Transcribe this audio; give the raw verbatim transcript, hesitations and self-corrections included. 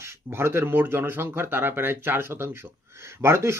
ভারতের মোট জনসংখ্যার তারা প্রায় চার শতাংশ। ভারতীয়।